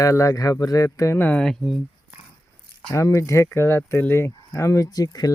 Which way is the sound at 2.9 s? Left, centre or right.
Left.